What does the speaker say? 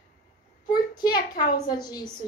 Por que a causa disso,